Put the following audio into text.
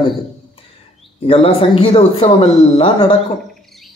இது. இங்கெல்லாம் சங்கீத உற்சவம் எல்லாம் நடக்கும்.